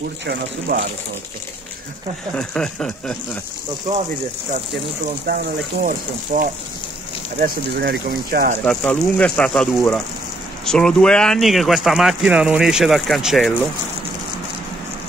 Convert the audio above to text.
Pur c'è una Subaru sotto. Sto Covid ci ha tenuto lontano dalle corse un po', adesso bisogna ricominciare. È stata lunga, è stata dura. Sono 2 anni che questa macchina non esce dal cancello.